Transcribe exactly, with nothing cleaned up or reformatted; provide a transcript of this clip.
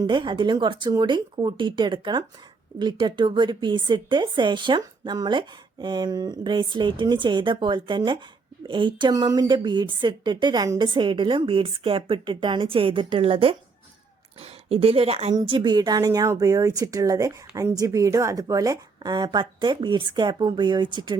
അതിലും കുറച്ചും കൂടി കൂട്ടിയിട്ടെടുക്കണം. ഗ്ലിറ്റർ ട്യൂബ് ഒരു പീസ് ഇട്ട് ശേഷം നമ്മൾ ബ്രേസ്ലെറ്റിന് ചെയ്ത പോലെ തന്നെ എയ്റ്റ് എം എമ്മിന്റെ ബീഡ്സ് ഇട്ടിട്ട് രണ്ട് സൈഡിലും ബീഡ്സ് ക്യാപ്പ് ഇട്ടിട്ടാണ് ചെയ്തിട്ടുള്ളത്. ഇതിലൊരു അഞ്ച് ബീഡാണ് ഞാൻ ഉപയോഗിച്ചിട്ടുള്ളത്. അഞ്ച് ബീഡും അതുപോലെ പത്ത് ബീഡ്സ് ക്യാപ്പും ഉപയോഗിച്ചിട്ടുണ്ട്.